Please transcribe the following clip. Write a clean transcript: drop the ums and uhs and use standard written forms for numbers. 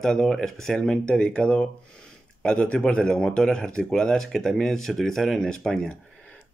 Especialmente dedicado a otros tipos de locomotoras articuladas que también se utilizaron en España.